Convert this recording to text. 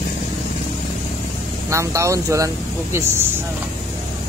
6 tahun jualan cookies.